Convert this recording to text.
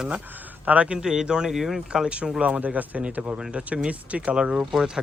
না, তারা কিন্তু এই ধরনের ইউনিক কালেকশনগুলো আমাদের কাছ থেকে নিতে পারবেন। এটা হচ্ছে মিষ্টি কালারের উপরে থাকবে।